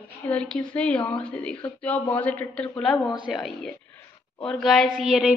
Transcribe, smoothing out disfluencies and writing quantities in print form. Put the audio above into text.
इधर की से यहाँ से देख सकते हो आप, वहाँ से ट्रैक्टर खुला है, वहाँ से आई है। और गाइस ये रही।